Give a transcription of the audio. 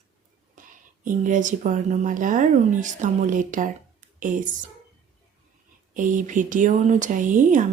ইংরাজি বর্ণমালার 19তম letter S. এই video অনুযায়ী।